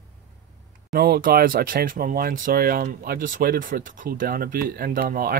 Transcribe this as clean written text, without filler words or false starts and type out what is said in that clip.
You know what, guys, I changed my mind. Sorry, I just waited for it to cool down a bit, and I'll